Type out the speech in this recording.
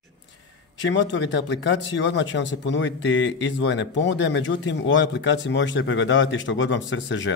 Čim otvorite aplikaciju, odmah će vam se ponuditi izdvojene ponude, međutim u ovoj aplikaciji možete pregledavati što god vam srce želi.